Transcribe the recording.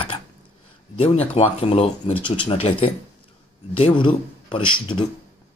దేవుని యొక్క వాక్యంలో మీరు చూసినట్లయితే దేవుడు పరిశుద్ధుడు.